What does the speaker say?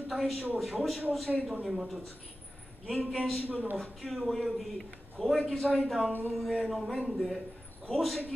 大賞表彰制度に基づき、銀券支部の普及及び公益財団運営の面で功績。